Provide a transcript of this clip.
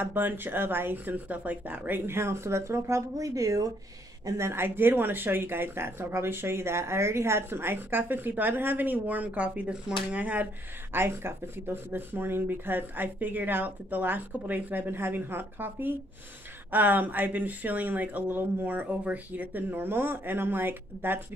A bunch of ice and stuff like that right now. So that's what I'll probably do. And then I did want to show you guys that, so I'll probably show you that. I already had some iced cafecito. I didn't have any warm coffee this morning. I had iced cafecitos this morning because I figured out that the last couple days that I've been having hot coffee, I've been feeling like a little more overheated than normal. And I'm like, that's